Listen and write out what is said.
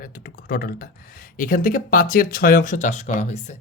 এতটুকু টোটালটা। এখান থেকে 5-এর 6 অংশ চাষ করা হয়েছে।